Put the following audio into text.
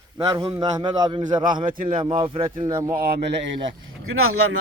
Merhum Mehmet abimize rahmetinle, mağfiretinle muamele eyle. Günahlarını